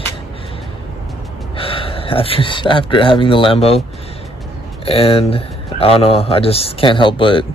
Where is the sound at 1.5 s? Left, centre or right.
Centre.